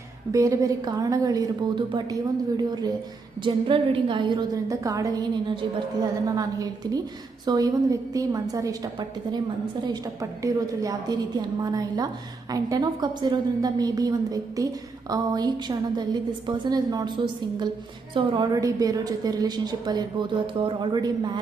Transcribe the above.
ಬೇರೆ ಬೇರೆ ಕಾರಣಗಳಿರ್ಬೋದು. ಬಟ್ ಈ ಒಂದು video general reading ಆಗಿರೋದ್ರಿಂದ ಕಾರ್ಡಲ್ಲಿ ಏನು ಎನರ್ಜಿ ಬರ್ತಿದೆ ಅದನ್ನು ನಾನು ಹೇಳ್ತೀನಿ. ಸೊ ಈ ಒಂದು ವ್ಯಕ್ತಿ ಮನ್ಸಾರೆ ಇಷ್ಟಪಟ್ಟಿದ್ದಾರೆ. ಮನ್ಸಾರೆ ಇಷ್ಟಪಟ್ಟಿರೋದ್ರಲ್ಲಿ ಯಾವುದೇ ರೀತಿ ಅನುಮಾನ ಇಲ್ಲ. And ten of cups ಇರೋದ್ರಿಂದ ಮೇ ಬಿ ಒಂದು ವ್ಯಕ್ತಿ ಈ ಕ್ಷಣದಲ್ಲಿ this person is not so single. So ಅವ್ರು ಆಲ್ರೆಡಿ ಬೇರೆಯವ್ರ ಜೊತೆ ರಿಲೇಷನ್ಶಿಪ್ಪಲ್ಲಿ ಇರ್ಬೋದು ಅಥವಾ ಅವ್ರು ಆಲ್ರೆಡಿ.